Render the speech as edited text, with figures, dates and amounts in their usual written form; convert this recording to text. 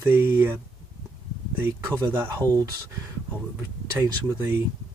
The cover that holds or retains some of the